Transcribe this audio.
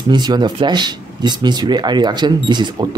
Means you want to flash, this means red eye reduction, this is auto.